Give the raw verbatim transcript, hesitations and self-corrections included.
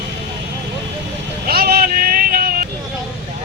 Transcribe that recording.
రావాలి, రావాలి.